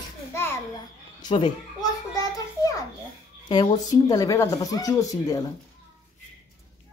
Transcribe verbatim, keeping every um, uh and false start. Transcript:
Dela. Deixa eu ver. O osso dela tá afiado. É o ossinho dela, é verdade, dá pra sentir o ossinho dela.